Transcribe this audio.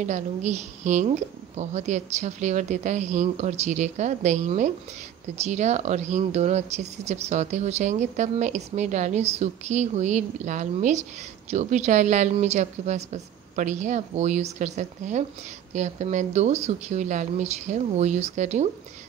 डालूंगी हींग, बहुत ही अच्छा फ्लेवर देता है हींग और जीरे का दही में। तो जीरा और हींग दोनों अच्छे से जब सौते हो जाएंगे तब मैं इसमें डालूँ सूखी हुई लाल मिर्च। जो भी ड्राई लाल मिर्च आपके पास पड़ी है आप वो यूज़ कर सकते हैं। तो यहाँ पे मैं 2 सूखी हुई लाल मिर्च है वो यूज़ कर रही हूँ।